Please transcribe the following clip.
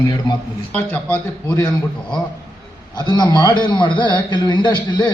ಎರಡು ಮಾತು ಮುಗಿಸಿ. ಚಪಾತಿ ಪೂರಿ ಅಂದ್ಬಿಟ್ಟು ಅದನ್ನ ಮಾಡಿ ಏನ್ ಮಾಡಿದೆ, ಕೆಲವು ಇಂಡಸ್ಟ್ರಿಲಿ.